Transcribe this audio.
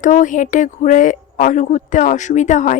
তো হেঁটে ঘুরতে অসুবিধা হয়।